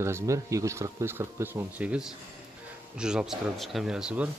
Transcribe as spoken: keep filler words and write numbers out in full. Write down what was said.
Размер екі жүз қырық бес қырық бес он сегіз, үш жүз алпыс градус камерасы бар.